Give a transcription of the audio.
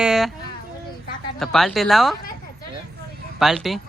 તો પાર્ટી લાવો, પાર્ટી.